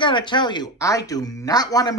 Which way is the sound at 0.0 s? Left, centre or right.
Centre.